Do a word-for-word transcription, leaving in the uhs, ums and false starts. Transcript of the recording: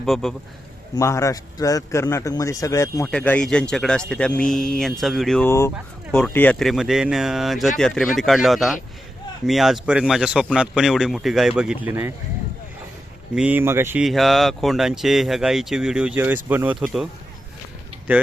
ब ब महाराष्ट्रात, कर्नाटकमध्ये सगळ्यात मोठ्या गायी ज्यांच्याकडे असते त्या मी यांचा व्हिडिओ कोर्टी यात्रेमध्ये न जत यात्रेमध्ये काढला होता. मी आजपर्यंत माझ्या स्वप्नात पण एवढी मोठी गाय बघितली नाही. मी मगाशी ह्या खोंडांचे, ह्या गायीचे व्हिडिओ ज्यावेळेस बनवत होतो. त्यावेळेस.